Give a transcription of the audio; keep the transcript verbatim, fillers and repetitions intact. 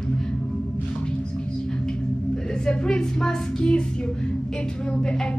The prince must kiss you. It will be a